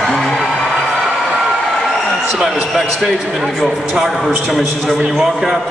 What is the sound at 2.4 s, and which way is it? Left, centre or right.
A man's voice, centre.